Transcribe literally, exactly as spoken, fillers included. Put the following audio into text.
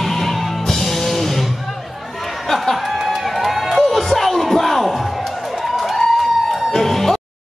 What was that all about?